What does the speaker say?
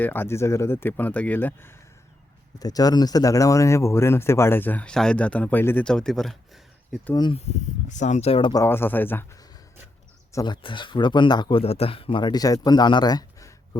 आजीचं घर होतं, ते पण आता गेलं. त्याच्यावर नुसतं दगडा मारून हे भोवरे नुसते पाडायचं शाळेत जाताना, पहिले ते चौथीपर्यंत. इथून असा आमचा एवढा प्रवास असायचा. चला तर पुढं पण दाखवतो आता. मराठी शाळेत पण जाणार आहे.